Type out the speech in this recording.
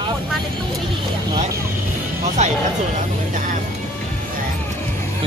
ขนมาในตู้ไม่ดีอ่ะ เขาใส่แคปซูลแล้วมันจะอ้าง